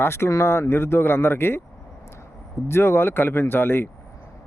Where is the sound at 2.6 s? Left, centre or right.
Left.